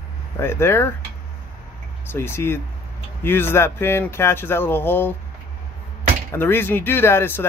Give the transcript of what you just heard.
Right there. So you see, it uses that pin, catches that little hole. And the reason you do that is so